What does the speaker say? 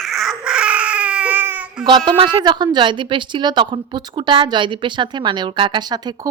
গত মাসে যখন জয়দীপ এসেছিল তখন পুচকুটা জয়দীপের সাথে মানে ওর কাকার সাথে খুব